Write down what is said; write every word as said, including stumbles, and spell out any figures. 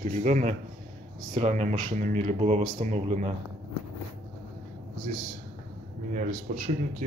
Данная стиральная машина Миле была восстановлена. Здесь менялись подшипники.